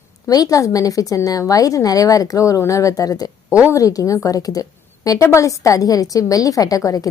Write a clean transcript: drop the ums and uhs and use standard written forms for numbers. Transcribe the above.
Weight loss benefits என்ன? வயிறு நிறைவாக இருக்கிற ஒரு உணர்வை தருது. ஓவர் ஈட்டிங்கை குறைக்குது. மெட்டபாலிசத்தை அதிகரித்து பெல்லி ஃபேட்டை குறைக்குது.